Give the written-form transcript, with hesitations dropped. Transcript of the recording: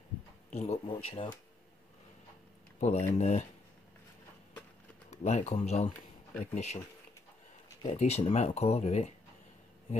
Doesn't look much, you know. Put that in there. Light comes on, ignition. Get a decent amount of cord with it. You